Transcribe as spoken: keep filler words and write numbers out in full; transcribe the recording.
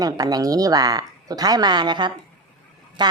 แม่งปั่นอย่างนี้นี่หว่า สุดท้ายมานะครับ